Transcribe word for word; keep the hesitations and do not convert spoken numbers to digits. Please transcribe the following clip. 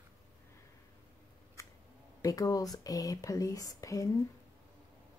Biggles Air Police pin.